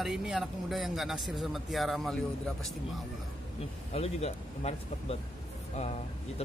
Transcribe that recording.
Hari ini anak muda yang nggak naksir sama Tiara sama Lyodra pasti mau lah. Lalu juga kemarin sempat buat YouTube.